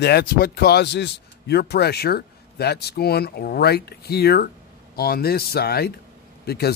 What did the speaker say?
That's what causes your pressure. That's going right here on this side because